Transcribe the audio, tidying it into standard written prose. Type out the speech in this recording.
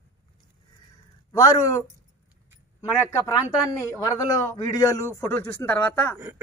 వారు మన యొక్క ప్రాంతాన్ని వరదలో వీడియోలు, ఫోటోలు చూసిన తర్వాత.